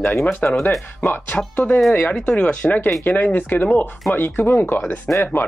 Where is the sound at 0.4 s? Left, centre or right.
Left.